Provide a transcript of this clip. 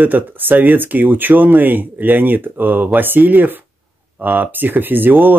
Этот советский ученый Леонид Васильев, психофизиолог.